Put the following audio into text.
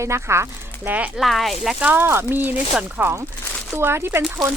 นะคะ และลายและก็มีในส่วนของตัวที่เป็นโทน